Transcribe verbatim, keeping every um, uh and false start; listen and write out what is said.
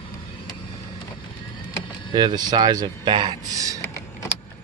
They're the size of bats.